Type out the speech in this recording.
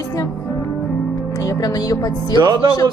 Я прям на нее подсела. Да, вот.